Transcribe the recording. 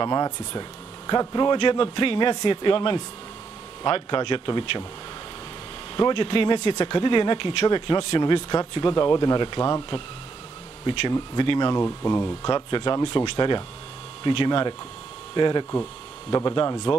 Reklamaciji, sve. Kad prođe jedno 3 mjeseca, i on meni, ajde, kaže, eto, vidit ćemo. Prođe 3 mjeseca, kad ide neki čovjek i nosi onu vizit karticu i gleda ovdje na reklamu, kad vidim ja onu karticu, jer ja mislim mušterija, priđem ja, rekao, dobar dan, izvolite.